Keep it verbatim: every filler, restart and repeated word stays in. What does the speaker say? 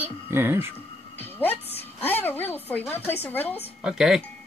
Yes. What's... I have a riddle for you. Want to play some riddles? Okay.